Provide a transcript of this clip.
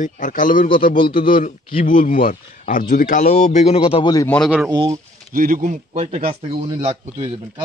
আর কালো বেগুন কথা বলতে তো কি বলবো আর যদি কালো বেগুনের কথা বলি, মনে করেন ও এরকম কয়েকটা গাছ থেকে উনি লাখপতি হয়ে যাবেন।